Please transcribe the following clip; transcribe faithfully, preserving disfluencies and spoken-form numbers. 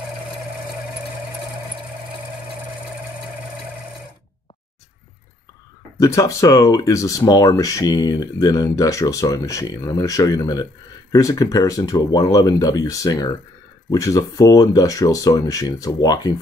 The Tufsew is a smaller machine than an industrial sewing machine, and I'm going to show you in a minute. Here's a comparison to a one eleven W Singer, which is a full industrial sewing machine. It's a walking